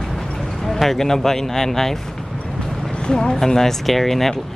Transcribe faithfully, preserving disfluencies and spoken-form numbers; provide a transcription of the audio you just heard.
Are you gonna buy a knife? Yes. A nice scary knife.